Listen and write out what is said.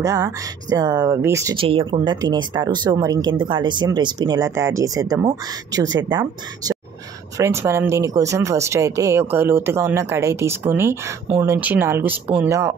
కూడా వేస్ట్ చేయకుండా తినేస్తారు. సో మరి ఇంకెందుకు ఆలస్యం, రెసిపీని ఎలా తయారు చేసేద్దామో చూసేద్దాం. సో ఫ్రెండ్స్, మనం దీనికోసం ఫస్ట్ అయితే ఒక లోతుగా ఉన్న కడాయి తీసుకుని 3 నుంచి 4 స్పూన్ల